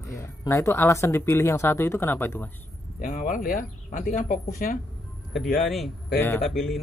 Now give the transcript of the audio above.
Iya. Nah, itu alasan dipilih yang satu itu kenapa itu, Mas? Yang awal dia nanti kan fokusnya ke dia nih, ke yang kita pilih.